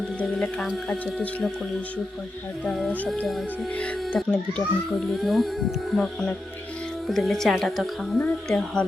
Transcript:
বলতে গেলে কাম কাজ যত ছিল করেছি, ঘর ঝাড় দেওয়া সব দেওয়া হয়েছে। তখন ভিডিও এখন করলি নো মোর অনেক বলতে গেলে চাটা তো খাও না তে হল।